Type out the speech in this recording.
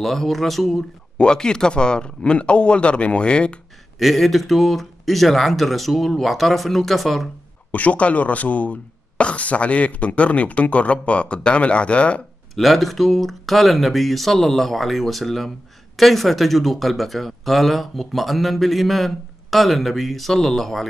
الله والرسول. وأكيد كفر من أول ضربة، مو هيك؟ إيه دكتور، إجا لعند الرسول واعترف إنه كفر. وشو قال له الرسول؟ أخس عليك، بتنكرني وبتنكر ربك قدام الأعداء؟ لا دكتور، قال النبي صلى الله عليه وسلم: كيف تجد قلبك؟ قال: مطمئنا بالإيمان. قال النبي صلى الله عليه.